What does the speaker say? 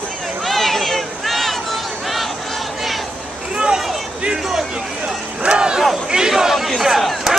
Разом і до кінця!